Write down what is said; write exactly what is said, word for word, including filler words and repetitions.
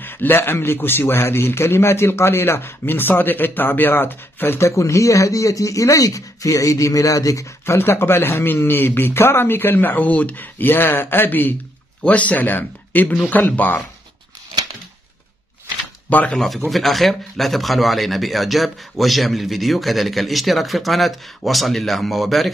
لا أملك سوى هذه الكلمات القليلة من صادق التعبيرات، فلتكن هي هديتي إليك في عيد ميلادك، فلتقبلها مني بكرمك المعهود يا أبي، والسلام، ابنك البار. بارك الله فيكم. في الأخير لا تبخلوا علينا بإعجاب وجام للفيديو، كذلك الاشتراك في القناة، وصل اللهم وبارك.